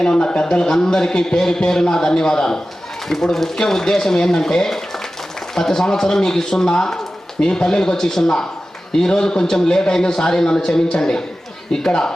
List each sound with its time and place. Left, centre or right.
0.0 s a man's voice: left